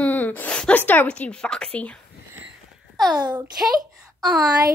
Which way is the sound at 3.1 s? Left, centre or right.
Right.